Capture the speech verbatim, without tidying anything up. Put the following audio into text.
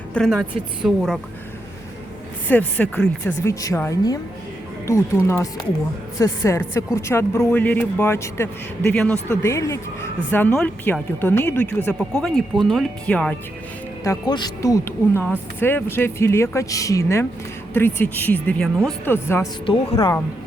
тринадцять сорок. Це все крильця звичайні. Тут у нас, о, це серце курчат бройлерів, бачите, дев'яносто дев'ять за нуль п'ять. От вони йдуть запаковані по нуль п'ять. Також тут у нас це вже філе качине, тридцять шість дев'яносто за сто грам.